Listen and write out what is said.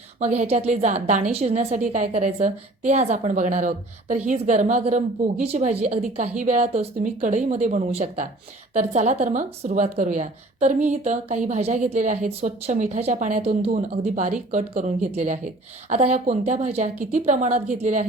मग ह्याच्यातले दाणे शिजण्यासाठी काय करायचं ते आज आपण बघणार आहोत. तर हीच गरमागरम भोगीची भाजी अगदी काही वेळातच तुम्ही कढईमध्ये बनवू शकता. तर चला तर मग सुरुवात करूया. तर मी इथं काही भाज्या घेतलेल्या आहेत, स्वच्छ मिठाच्या पाण्यातून धुवून अगदी बारीक कट करून घेतलेल्या आहेत. आता ह्या कोणत्या भाज्या किती प्रमाणात घेतलेल्या आहेत.